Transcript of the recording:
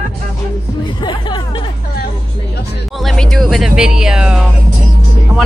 Won't let me do it with a video. I want